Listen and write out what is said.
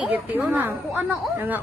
Giti na. Kuan na oh. Nga.